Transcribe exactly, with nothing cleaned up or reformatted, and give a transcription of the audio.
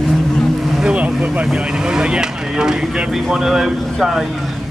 Well, but right behind him. I was like, yeah. You're going to be one of those guys.